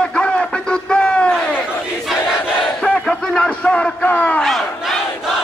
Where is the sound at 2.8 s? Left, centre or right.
Centre.